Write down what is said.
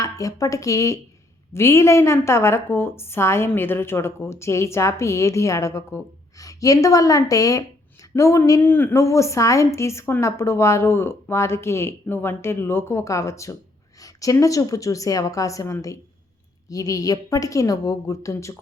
ఎప్పటికీ వీలైనంత వరకు సాయం ఎదురు చూడకు, చేయి చాపి ఏది అడగకు. ఎందువల్ల అంటే నువ్వు సాయం తీసుకున్నప్పుడు వారికి నువ్వంటే లోకువ కావచ్చు, చిన్న చూపు చూసే అవకాశం ఉంది. ఇది ఎప్పటికీ నువ్వు గుర్తుంచుకో.